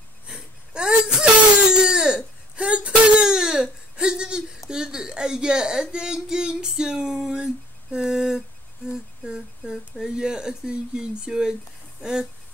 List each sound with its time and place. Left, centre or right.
0.3 s wail: centre
4.6 s a sound: centre
8.8 s speech: centre